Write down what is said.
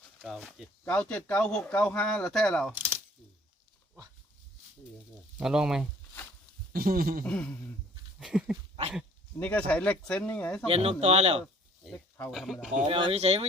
97 97 96 95แล้วแต่เรา เอาลองไหม นี่ก็ใช้เหล็กเส้นนี่ไง เรียนนกตัวแล้ว เหล็กเผาธรรมดา เอาใช้